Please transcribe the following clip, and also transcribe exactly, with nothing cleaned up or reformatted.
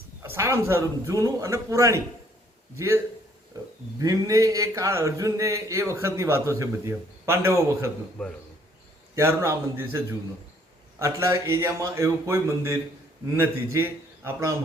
સારામાં સારું જૂનું અને પુરાણી, જે ભીમને એ કાળ, અર્જુનને એ વખતની વાતો છે બધી એમ, પાંડવો વખતનું. બરોબર. ત્યારનું આ મંદિર છે જૂનું. આટલા એરિયામાં એવું કોઈ મંદિર નથી જે આપણા.